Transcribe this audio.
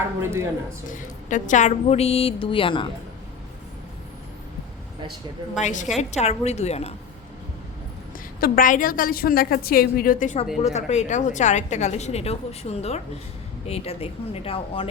4 ভরি 2 আনা আছে। এটা 4 ভরি 2 আনা। 22 ক্যারেট। 22 ক্যারেট, 4 ভরি 2 আনা। তো ব্রাইডাল কালেকশন দেখাচ্ছি এই ভিডিওতে সবগুলো। তারপরে এটাও হচ্ছে আরেকটা কালেকশন, এটাও খুব সুন্দর। এইটা দেখুন, এটা অনেক।